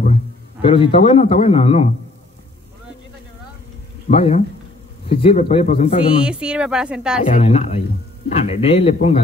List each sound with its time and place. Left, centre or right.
0.0 s a man's voice: left
4.1 s speech: left
6.2 s speech: centre
7.2 s speech: left